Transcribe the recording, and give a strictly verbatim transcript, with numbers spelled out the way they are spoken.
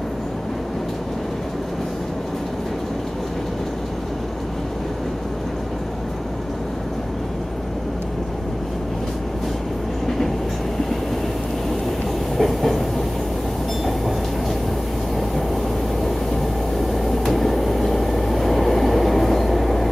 (no speech)